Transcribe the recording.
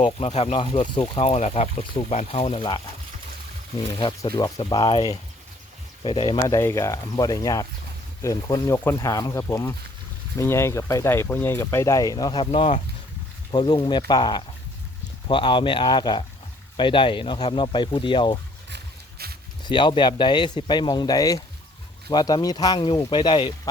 กเนาะครับเนาะรถสุกเฮาแหละครับรถสุกบ้านเฮานั่นล่ะ นี่ครับสะดวกสบาย ไปใดมาใดก็บ่ได้ยากเอิ่นคนยกคนหามครับผม แม่ใหญ่ก็ไปได้พ่อใหญ่ก็ไปได้เนาะครับเนาะ พ่อลุงแม่ป้า พ่ออาวแม่อาก็ ไปได้เนาะครับเนาะไปผู้เดียว สิเอาแบบใดสิไปหมองใด ว่าจะมีทางอยู่ไปได้